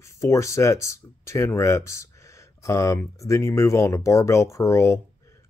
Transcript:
4 sets, 10 reps. Then you move on to barbell curl.